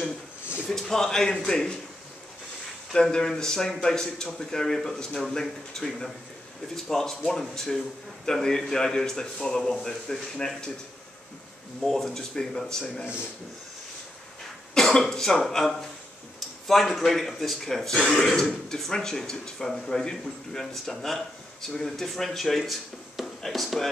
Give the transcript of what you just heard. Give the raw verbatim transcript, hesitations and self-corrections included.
If it's part A and B, then they're in the same basic topic area, but there's no link between them. If it's parts one and two, then the, the idea is they follow on, they're, they're connected more than just being about the same area. So, um, find the gradient of this curve. So we need to differentiate it to find the gradient, we, we understand that. So we're going to differentiate x squared.